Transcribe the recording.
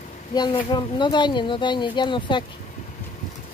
Ya no, no dañe, no dañe, ya no saque.